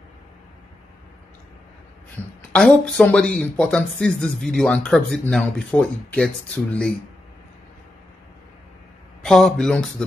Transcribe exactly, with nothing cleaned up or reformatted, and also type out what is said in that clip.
I hope somebody important sees this video and curbs it now before it gets too late. Power belongs to the